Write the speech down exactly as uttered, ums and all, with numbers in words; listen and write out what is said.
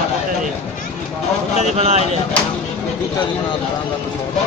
कुत्ते दी बनाई दे। कुत्ते दी बना।